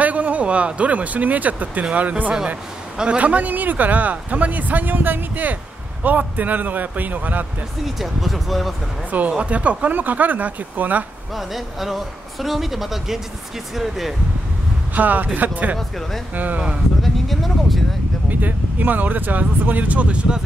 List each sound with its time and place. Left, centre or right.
0.0 s speech: right
7.8 s speech: centre
9.4 s speech: right
11.3 s speech: centre
15.0 s speech: right
17.0 s a sound: centre
18.3 s speech: right